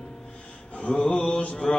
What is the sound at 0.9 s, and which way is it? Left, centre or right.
Mantra, centre.